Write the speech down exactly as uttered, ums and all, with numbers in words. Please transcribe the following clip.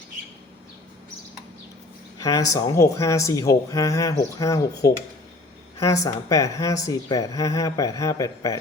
ห้าสองหกห้าสี่หกห้าห้าหกห้าหกหก ห้าสามแปดห้าสี่แปดห้าห้าแปดห้าแปดแปด